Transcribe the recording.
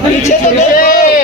पीछे तो देखो।